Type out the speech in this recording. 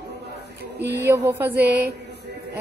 E eu vou fazer.